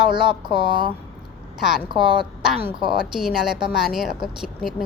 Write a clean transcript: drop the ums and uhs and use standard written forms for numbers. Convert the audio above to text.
รอบคอ ฐานคอตั้งคอจีนอะไรประมาณนี้แล้วก็ขีดนิดนึง